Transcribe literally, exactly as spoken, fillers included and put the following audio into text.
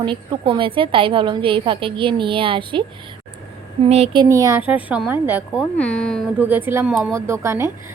একটু কমেছে, তাই ভাবলাম যে এই ফাঁকে গিয়ে নিয়ে আসি। মেয়েকে নিয়ে আসার সময় দেখো ঢুকেছিলাম মোমোর দোকানে।